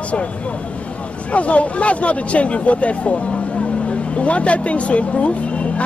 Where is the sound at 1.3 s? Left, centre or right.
Left.